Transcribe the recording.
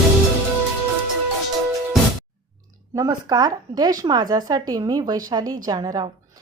नमस्कार, देश माझासाठी मी वैशाली जानराव.